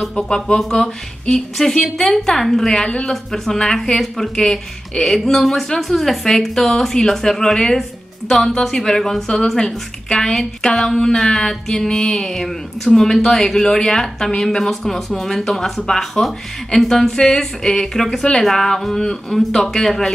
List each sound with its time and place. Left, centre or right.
0.1 s speech: left
2.7 s speech: left
3.1 s speech: centre
5.2 s a woman's voice: centre
10.3 s speech: centre